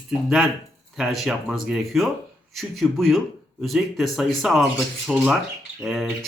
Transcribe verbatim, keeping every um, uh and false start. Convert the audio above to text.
Üstünden tercih yapmanız gerekiyor. Çünkü bu yıl özellikle sayısı alandaki sorular e,